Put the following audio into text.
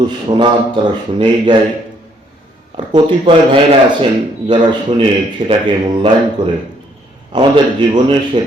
শোনার তারা শুনেই যায়, আর কতিপয় ভাইরা আছেন যারা শুনে সেটাকে মূল্যায়ন করে আমাদের জীবনে।